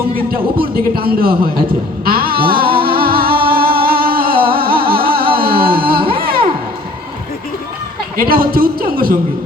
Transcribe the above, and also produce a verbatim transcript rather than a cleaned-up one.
সঙ্গীতটা উপর দিকে টান দেওয়া হয়। আচ্ছা। এটা হচ্ছে উচ্চাঙ্গ সঙ্গীত।